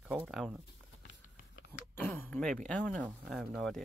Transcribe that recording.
Cold? I don't know. Maybe. I don't know. I have no idea.